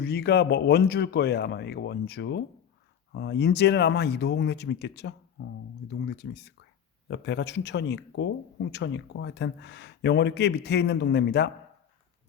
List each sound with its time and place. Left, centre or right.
0.0 s speech: left